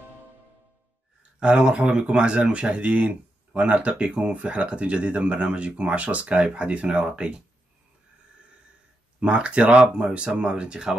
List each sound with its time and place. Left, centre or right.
1.4 s speech: centre
9.2 s speech: right